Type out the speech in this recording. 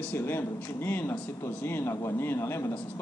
Se lembram? Timina, citosina, guanina, lembra dessas coisas?